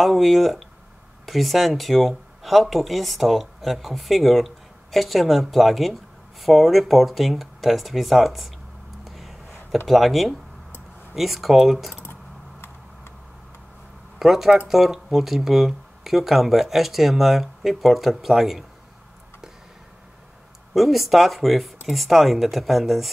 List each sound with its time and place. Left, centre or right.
0.0 s speech: centre
9.0 s a sound: centre
9.8 s speech: centre
11.9 s a sound: left
14.1 s speech: centre
20.7 s speech: centre